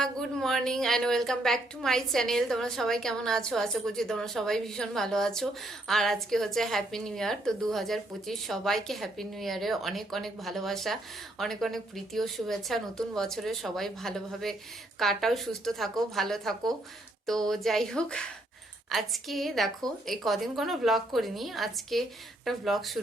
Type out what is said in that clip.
Good morning and welcome back to my channel. তোমরা সবাই কেমন আছো? আশা করছি তোমরা সবাই ভীষণ ভালো আছো। আর আজকে হচ্ছে happy new year. তো 2025 সবাইকে হ্যাপি নিউ ইয়ারে অনেক অনেক ভালোবাসা, অনেক অনেক প্রীতি ও শুভেচ্ছা। নতুন বছরে সবাই ভালোভাবে কাটাও, সুস্থ থাকো, ভালো থাকো। তো যাই হোক, আজকে দেখো এই কদিন কোনো ব্লগ করিনি, আজকে একটা ব্লগ শুরু।